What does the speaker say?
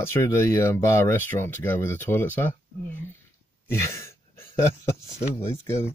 Through the bar restaurant to go where the toilets are. Yeah. Yeah. So let's go.